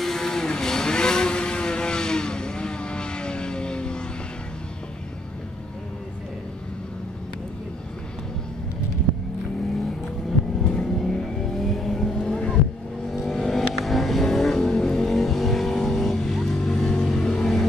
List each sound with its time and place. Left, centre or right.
0.0 s vehicle: centre
10.6 s vehicle: centre
13.1 s vehicle: centre